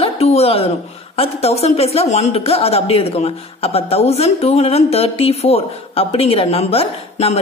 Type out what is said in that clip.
2 தான் எழுதணும். அடுத்து 1000 பிளேஸ்ல 1 இருக்கு, அது அப்படியே எழுதிக்கோங்க. அப்ப 1234 அப்படிங்கிற நம்பர் நம்ம.